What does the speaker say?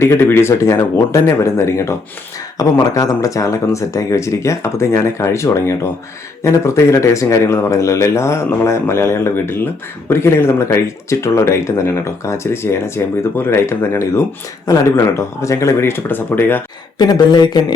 Ticket വീഡിയോസായിട്ട് ഞാൻ ഉടനെ വരുന്നതായിരിക്കും കേട്ടോ. അപ്പോൾ മറക്കാതെ നമ്മുടെ ചാനലൊക്കെ ഒന്ന് സെറ്റാക്കി വെച്ചിരിക്കുക. അപ്പോഴത്തേക്ക് ഞാൻ കഴിച്ചു തുടങ്ങി കേട്ടോ. ഞാൻ പ്രത്യേകിച്ച് ടേസ്റ്റും കാര്യങ്ങളൊന്നും പറയുന്നില്ലല്ലോ. എല്ലാ നമ്മളെ മലയാളികളുടെ വീട്ടിലും ഒരിക്കലെങ്കിലും നമ്മൾ കഴിച്ചിട്ടുള്ള ഒരു ഐറ്റം തന്നെയാണ് കേട്ടോ. കാച്ചിൽ, ചേന, ചേമ്പ് ഇതുപോലൊരു ഐറ്റം തന്നെയാണ് ഇതും. നല്ല അടിപൊളിയാണ് കേട്ടോ. അപ്പോൾ ഞങ്ങളെ വീഡിയോ ഇഷ്ടപ്പെട്ട സപ്പോർട്ട് ചെയ്യുക. പിന്നെ ബെല്ലൈക്കൻ.